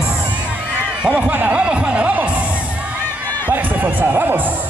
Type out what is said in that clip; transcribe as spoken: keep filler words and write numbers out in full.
Vamos, Juana, vamos, Juana, vamos. Parece forzada, vamos.